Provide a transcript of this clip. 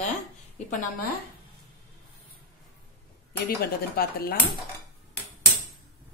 இப்போ நம்ம எப்படி பண்ணுறதுன்னு பார்த்துடலாம்.